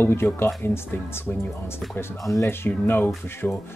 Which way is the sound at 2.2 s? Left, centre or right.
Left.